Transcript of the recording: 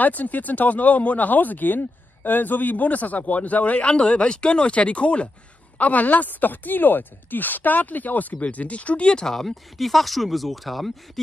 13.000, 14.000 Euro im Monat nach Hause gehen, so wie ein Bundestagsabgeordneter oder andere, weil ich gönne euch ja die Kohle. Aber lasst doch die Leute, die staatlich ausgebildet sind, die studiert haben, die Fachschulen besucht haben, die